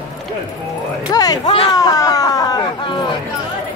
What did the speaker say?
Good boy. Good job. Good boy.